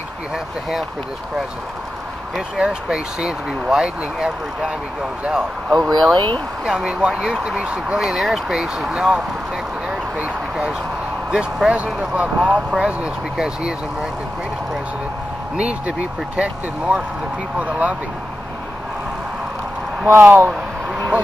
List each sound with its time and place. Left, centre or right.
2.6 s speech: centre
5.8 s speech: centre
6.1 s speech: right
6.6 s speech: centre
16.3 s speech: centre
20.1 s speech: right